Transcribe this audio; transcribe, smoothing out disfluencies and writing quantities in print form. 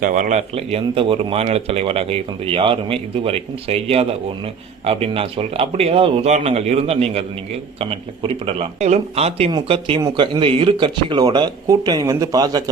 வரலாற்றில் எந்த ஒரு மாநில தலைவராக இருந்த யாருமே இதுவரைக்கும் செய்யாத ஒன்று அப்படின்னு நான் சொல்கிறேன். அப்படி ஏதாவது உதாரணங்கள் இருந்தால் நீங்கள் அதை கமெண்ட்ல குறிப்பிடலாம். மேலும் அதிமுக திமுக இந்த இரு கட்சிகளோட கூட்டணி வந்து பாஜக.